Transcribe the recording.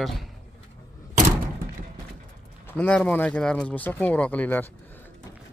Minarmon akalarimiz bo'lsa, qo'ng'iroq qilinglar.